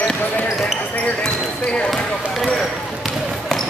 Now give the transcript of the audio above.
Stay here, Dan. Stay here, Dan. Stay here. Stay here.